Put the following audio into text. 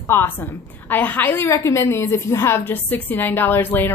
Awesome. I highly recommend these if you have just $69 laying